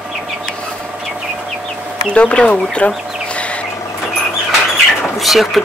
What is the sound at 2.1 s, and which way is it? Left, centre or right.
Speech, left.